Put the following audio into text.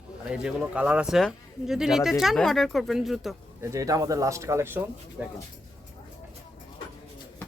আর এই যেগুলো কালার আছে, যারা যদি নিতে চান দেখবে। অর্ডার করবেন দ্রুত। এই যে এটা আমাদের লাস্ট কালেকশন, দেখেন।